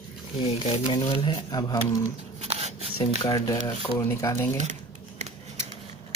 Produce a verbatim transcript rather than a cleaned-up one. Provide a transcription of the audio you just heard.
ये guide manual है। अब हम सिम कार्ड को निकालेंगे।